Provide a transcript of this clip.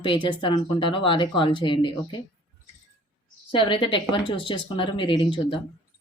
Pay చేస్తారనుకుంటారో వాళ్ళే call చేయండి. Okay, so ఎవరైతే డెక్ 1 చూస్ చేసుకున్నారో మీ రీడింగ్ చూద్దాం.